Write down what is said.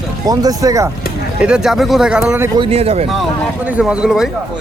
50 টাকা। এটা যাবে কোথায়? কাঁঠালরানী কই নিয়ে যাবেন? মাছগুলো ভাই?